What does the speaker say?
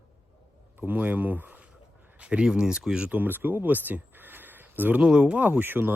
По-моєму, Рівненської і Житомирської області звернули увагу, що на